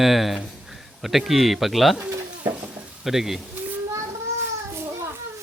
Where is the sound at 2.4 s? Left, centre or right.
Right.